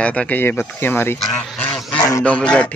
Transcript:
था कि ये बतखें हमारी अंडों पे बैठी।